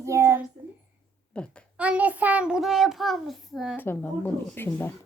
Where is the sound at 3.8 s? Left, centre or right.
Left.